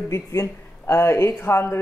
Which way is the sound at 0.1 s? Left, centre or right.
Left.